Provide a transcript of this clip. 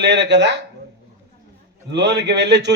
లేరు కదా, లోనికి వెళ్ళి.